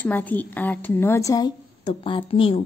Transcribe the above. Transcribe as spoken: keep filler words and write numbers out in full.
માંથી આઠ ન જાય તો પાંચની.